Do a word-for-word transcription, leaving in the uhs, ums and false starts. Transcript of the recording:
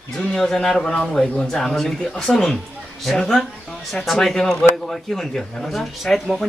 जुन योजनाहरू बनाउनु भएको हुन्छ हाम्रो निम्ति असल हुन्। हेर्नु त, तपाईँ त्योमा गएको भए के हुन्थ्यो हेर्नु त। सायद म पनि।